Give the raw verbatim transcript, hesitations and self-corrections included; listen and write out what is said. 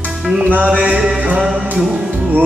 慣れたよ。